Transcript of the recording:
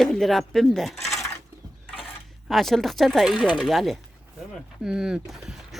Bilir Rabbim de. Açıldıkça da iyi oluyor Ali. Değil mi? Hmm.